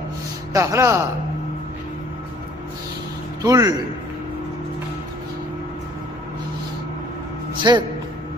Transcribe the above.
자, 하나, 둘, 셋.